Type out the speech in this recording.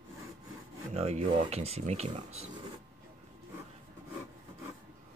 You know, you all can see Mickey Mouse.